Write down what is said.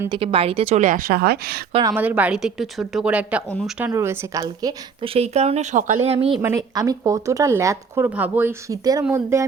থেকে বাড়িতে চলে আসা হয়, কারণ আমাদের বাড়িতে একটু ছোট্ট করে একটা অনুষ্ঠান রয়েছে কালকে। তো সেই কারণে সকালে আমি কতটা ল্যাদখোর ভাবো, এই শীতের মধ্যে।